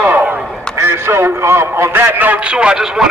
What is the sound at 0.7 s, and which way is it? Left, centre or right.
A man's voice, right.